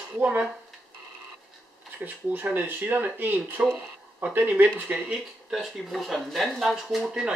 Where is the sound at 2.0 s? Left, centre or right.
Right.